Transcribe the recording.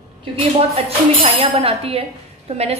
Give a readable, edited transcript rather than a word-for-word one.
क्योंकि ये बहुत अच्छी मिठाइयाँ बनाती है, तो मैंने।